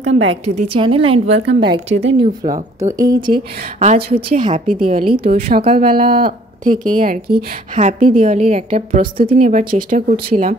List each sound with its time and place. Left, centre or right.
0.0 s a woman's voice: right
0.6 s a woman's voice: right
1.4 s a woman's voice: right
2.1 s a woman's voice: right
3.0 s a woman's voice: centre; by 10.5 s right